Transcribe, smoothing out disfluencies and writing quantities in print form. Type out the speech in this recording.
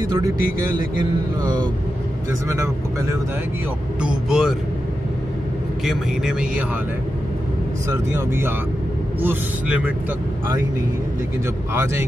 थोड़ी ठीक है, लेकिन जैसे मैंने आपको पहले बताया कि अक्टूबर के महीने में ये हाल है। सर्दियाँ अभी उस लिमिट तक आई नहीं है, लेकिन जब आ जाएंगी।